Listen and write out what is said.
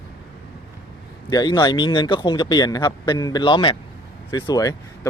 เดี๋ยวอีกหน่อยมีเงินก็คงจะเปลี่ยนนะครับ เป็นล้อแม็ก สวยๆแต่